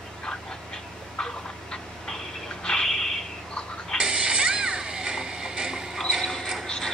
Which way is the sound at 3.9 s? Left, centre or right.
Right.